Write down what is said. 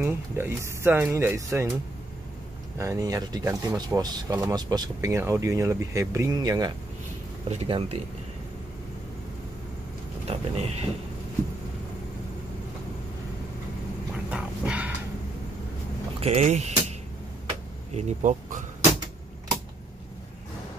Nggak bisa ini, nggak bisa ini. Nah, ini harus diganti Mas Bos. Kalau Mas Bos kepingin audionya lebih hebring ya nggak, harus diganti. Mantap ini. Mantap. Oke. Ini box.